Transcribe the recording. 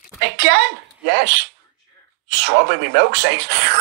Again? Yes. Strawberry milkshakes.